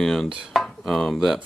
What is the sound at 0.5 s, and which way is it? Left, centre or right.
Chopping, centre.